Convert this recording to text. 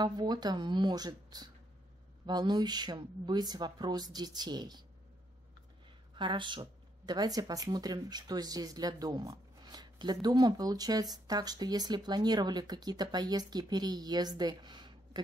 Кого-то может волнующим быть вопрос детей. Хорошо, давайте посмотрим, что здесь для дома. Для дома получается так, что если планировали какие-то поездки, переезды,